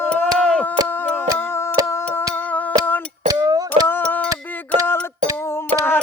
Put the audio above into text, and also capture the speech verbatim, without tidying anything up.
ও Beagle তোমার।